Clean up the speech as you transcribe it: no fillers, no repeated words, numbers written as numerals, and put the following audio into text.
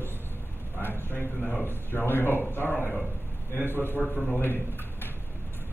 Right? Strengthen the host. It's your only hope. It's our only hope. And it's what's worked for millennia.